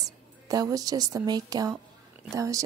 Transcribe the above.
That was just a make out. That was